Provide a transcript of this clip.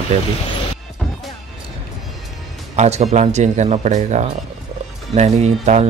पे अभी। आज का प्लान चेंज करना पड़ेगा, नैनीताल।